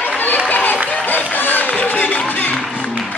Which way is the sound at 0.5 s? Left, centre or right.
Left.